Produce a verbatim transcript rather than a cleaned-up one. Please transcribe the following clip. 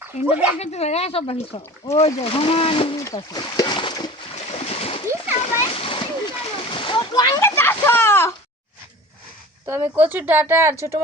তো আমি কচুর ডাঁটা আর ছোটো।